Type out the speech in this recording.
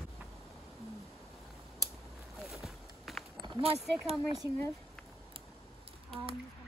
My stick I'm racing with.